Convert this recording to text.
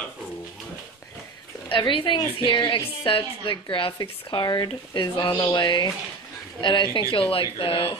Everything's here except the graphics card is on the way, and I think you'll like that.